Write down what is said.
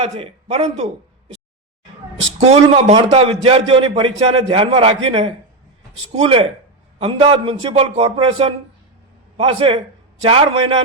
છે, પરંતુ સ્કૂલમાં ભણતા વિદ્યાર્થીઓની પરીક્ષાને ધ્યાનમાં રાખીને સ્કૂલે અમદાવાદ મ્યુનિસિપલ કોર્પોરેશન પાસે 4 મહિના.